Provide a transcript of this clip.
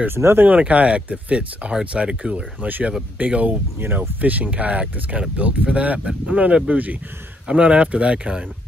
There's nothing on a kayak that fits a hard-sided cooler unless you have a big old, you know, fishing kayak that's kind of built for that. But I'm not that bougie. I'm not after that kind.